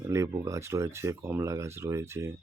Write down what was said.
লেবু গাছ রয়েছে, কমলা গাছ রয়েছে।